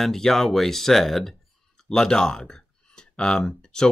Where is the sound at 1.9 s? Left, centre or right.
Centre.